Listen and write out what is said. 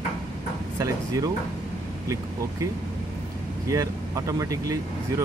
Select 0, click OK. Here automatically 0